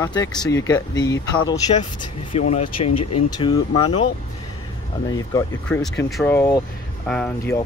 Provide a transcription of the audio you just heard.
So you get the paddle shift if you want to change it into manual, and then you've got your cruise control and your